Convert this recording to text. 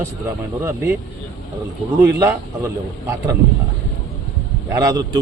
ಸಿದ್ದರಾಮಯ್ಯನವರು ಅಲ್ಲಿ ಅದರಲ್ಲಿ ಹುರುಳು ಇಲ್ಲ, ಅದರಲ್ಲಿ ಅವ್ರ ಪಾತ್ರನೂ ಇಲ್ಲ. ಯಾರಾದರೂ.